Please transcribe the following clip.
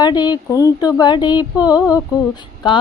కుంటుబడిపోకు.